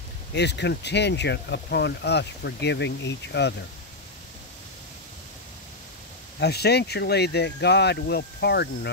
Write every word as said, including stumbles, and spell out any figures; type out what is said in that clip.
is contingent upon us forgiving each other. Essentially, that God will pardon